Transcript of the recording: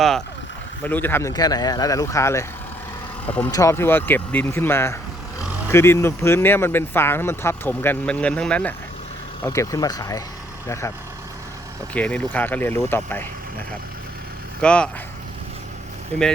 ไม่รู้จะทำถึงแค่ไหนอะแล้วแต่ลูกค้าเลย แต่ผมชอบที่ว่าเก็บดินขึ้นมา คือดินพื้นเนี้ยมันเป็นฟางที่มันทับถมกันมันเงินทั้งนั้นอ่ะ เอาเก็บขึ้นมาขายนะครับ โอเคนี่ลูกค้าก็เรียนรู้ต่อไปนะครับ ก็ ไม่มีอะไร